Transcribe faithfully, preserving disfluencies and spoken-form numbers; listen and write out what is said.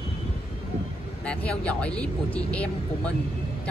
Đã theo dõi clip của chị em của mình.